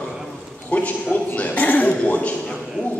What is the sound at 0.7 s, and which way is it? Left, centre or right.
A man's voice, left.